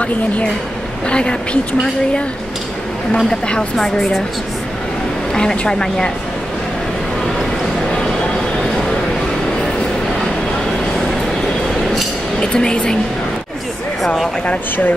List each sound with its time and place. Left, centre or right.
1.0 s a woman's voice: left
3.1 s a woman's voice: centre
5.3 s a woman's voice: centre
12.4 s a woman's voice: centre
14.0 s speech: centre